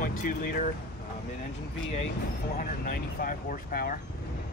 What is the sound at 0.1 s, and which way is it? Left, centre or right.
Speech, left.